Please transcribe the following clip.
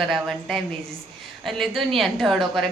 કરાવવાનો ટાઈમ એટલે દુનિયાને ઢળો કરે.